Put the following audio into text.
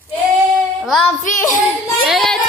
Vampir. Evet.